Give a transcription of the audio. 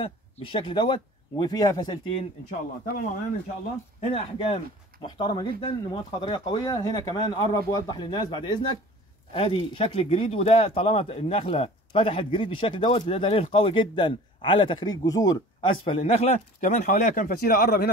بالشكل دوت، وفيها فسيلتين ان شاء الله. تابعوا معانا ان شاء الله. هنا احجام محترمه جدا، نموات خضريه قوية. هنا كمان قرب ووضح للناس بعد اذنك، ادي شكل الجريد، وده طالما النخلة فتحت جريد بالشكل دوت ده دليل قوي جدا على تخريج جذور أسفل النخلة. كمان حواليها كام فسيله، قرب هنا.